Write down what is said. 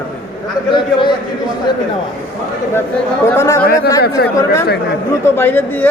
কথা না বলে ফ্লাইট মিস করবেন, দ্রুত বাইরে দিয়ে।